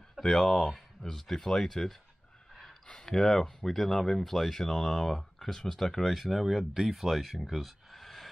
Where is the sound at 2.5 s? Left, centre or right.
Centre.